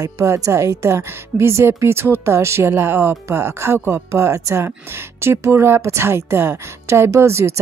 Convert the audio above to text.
Pa châ ei ta, BJP chhao ta hria lâ awpa a khoh kawpa a châ. Tripura pachhaih ta tribal zy.